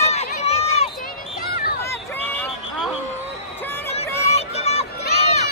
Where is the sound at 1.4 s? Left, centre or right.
Left.